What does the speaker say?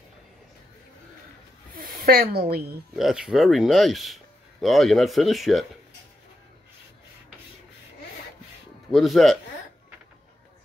Family. That's very nice. Oh, you're not finished yet. What is that?